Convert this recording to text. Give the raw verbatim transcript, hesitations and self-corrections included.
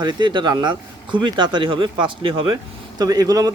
হাঁড়িতে এটা রান্না খুবই তাড়াতাড়ি হবে, ফাস্টলি হবে। তবে এগুলোর মধ্যে।